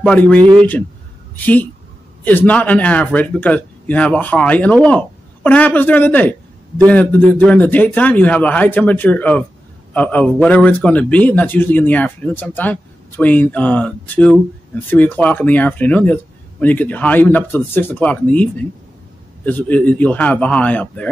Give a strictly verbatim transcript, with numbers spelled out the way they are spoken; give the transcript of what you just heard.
Body radiation. Heat is not an average because you have a high and a low. What happens during the day? During the, during the daytime, you have a high temperature of, of, of whatever it's going to be, and that's usually in the afternoon sometime, between uh, two and three o'clock in the afternoon. That's when you get your high, even up to the six o'clock in the evening, is, is you'll have the high up there.